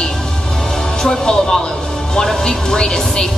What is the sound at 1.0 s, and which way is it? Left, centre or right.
Speech, centre.